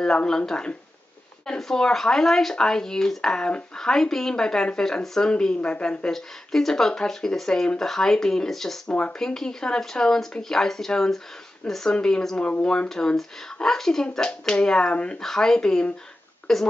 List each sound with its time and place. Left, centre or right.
1.6 s speech: centre
5.0 s speech: centre
5.3 s a child's voice: left
6.1 s speech: centre
12.4 s a child's voice: left
15.2 s speech: centre